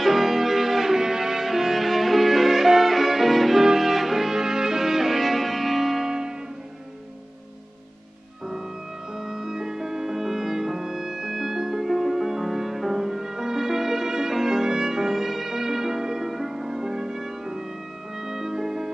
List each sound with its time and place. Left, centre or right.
0.0 s music: centre
2.9 s violin: centre
4.4 s music: centre
6.0 s music: right
9.2 s music: centre
14.3 s violin: centre
16.3 s music: centre